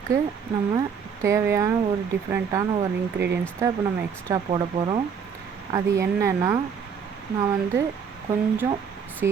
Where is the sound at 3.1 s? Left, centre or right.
Right.